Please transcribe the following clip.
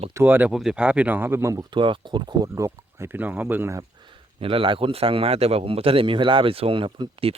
บักถั่วเดี๋ยวผมสิพาพี่น้องเฮาไปเบิ่งบักถั่วโคตรๆดกให้พี่น้องเฮาเบิ่งนะครับ นี่หลายๆคนสั่งมาแต่ว่าผมบ่ทันได้มีเวลาไปส่งนะครับมันติด